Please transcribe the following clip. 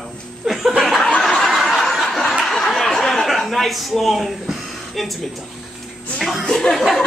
We had a nice, long, intimate talk.